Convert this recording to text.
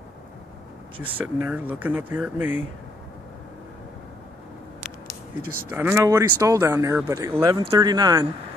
Just sitting there looking up here at me. He just, I don't know what he stole down there, but at 11:39.